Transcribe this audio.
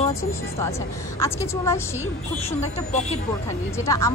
আছেন, সুস্থ আছেন। আজকে চলে আসি খুব সুন্দর একটা পকেট বোরখা নিয়ে, যেটা।